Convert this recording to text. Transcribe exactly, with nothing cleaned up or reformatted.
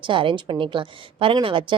Arrange பண்ணிக்கலாம். பாருங்கள், நான் வச்ச.